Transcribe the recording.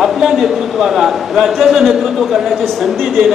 आपल्या नेतृत्वाला राज्याचं नेतृत्व करण्याची संधी देण्यात.